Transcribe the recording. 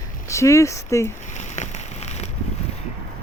Чистий.